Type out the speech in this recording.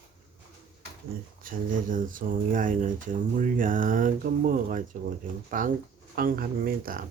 천재전송 이 아이는 지금 물량껏 먹어가지고 지금 빵빵합니다.